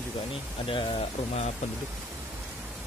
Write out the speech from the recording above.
Juga nih ada rumah penduduk.